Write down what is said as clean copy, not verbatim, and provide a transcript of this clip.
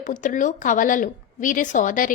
పుత్రులు కవలలు. వీరి సోదరి.